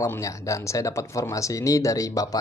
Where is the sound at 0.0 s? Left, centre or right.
Left.